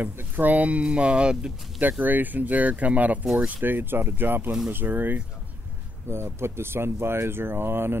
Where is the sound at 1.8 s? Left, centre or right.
Right.